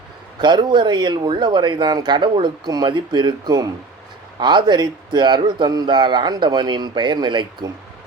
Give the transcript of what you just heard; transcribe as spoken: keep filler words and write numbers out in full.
கருவறையில் உள்ளவரைதான் கடவுளுக்கும் மதிப்பிருக்கும். ஆதரித்து அருள் தந்தால் ஆண்டவனின் பெயர் நிலைக்கும்.